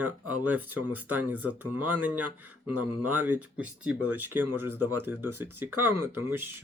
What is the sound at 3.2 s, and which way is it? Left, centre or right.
Speech, centre.